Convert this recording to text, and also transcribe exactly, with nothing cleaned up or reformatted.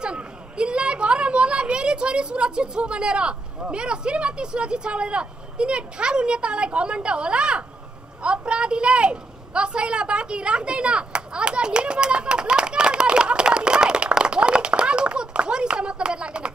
तिनलाई भरम होला मेरी छोरी सुरक्षित छु भनेर, मेरो श्रीमती सुरक्षित छ भनेर तिनी ठालु नेतालाई घमण्ड होला। अपराधीले कसैलाई बाँकी राख्दैन। आज निर्मलाको बलात्कार गर्ने अपराधीलाई भोलि ठालुको छोरीसम्म मतलब लाग्दैन।